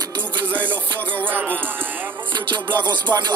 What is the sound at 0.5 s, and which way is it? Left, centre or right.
Music, right.